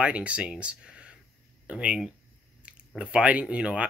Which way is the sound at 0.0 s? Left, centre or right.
Right.